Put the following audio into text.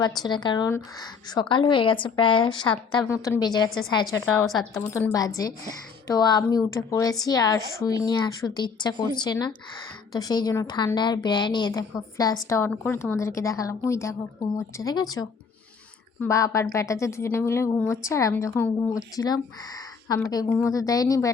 পারছে না, কারণ সকাল হয়ে গেছে, প্রায় 7টার মতন বেজে গেছে, 6:30 ও 7টা মতন বাজে। তো আমি উঠে পড়েছি আর শুইনি, আর শুতে ইচ্ছা করছে না, তো সেই জন্য ঠান্ডায় আর বেড়ায়নি। দেখো ফ্ল্যাশটা অন করে তোমাদেরকে দেখালাম, ওই দেখো ঘুমোচ্ছে, দেখেছো? বাপ আর বেটাতে দুজনে মিলে ঘুমোচ্ছে। আর আমি যখন ঘুমোচ্ছিলাম আমাকে ঘুমোতে দেয়নি।